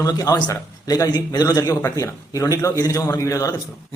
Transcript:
ఆవహిస్తాడా, లేక ఇది మెదడులో జరిగే ఒక ప్రక్రియనా? ఈ రెండింటిలో ఏది నిజమో మనం ఈ వీడియో ద్వారా తెలుసుకుందాం.